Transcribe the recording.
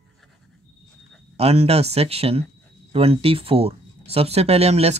under section 24। सबसे पहले हम लेस।